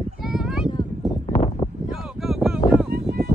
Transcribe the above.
Go, go, go, go.